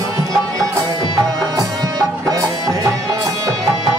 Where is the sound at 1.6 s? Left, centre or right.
Right.